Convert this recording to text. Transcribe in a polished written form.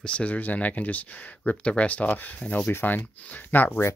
with scissors, and I can just rip the rest off and it'll be fine. Not rip.